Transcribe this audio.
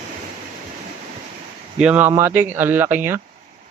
Yung mga kamatik, ang laki niya.